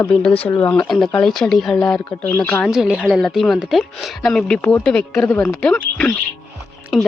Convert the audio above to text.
அப்படின்றது சொல்லுவாங்க. இந்த களைச்செடிகளாக இருக்கட்டும், இந்த காஞ்ச இலைகள் எல்லாத்தையும் வந்துட்டு நம்ம இப்படி போட்டு வைக்கிறது வந்துட்டு இந்த.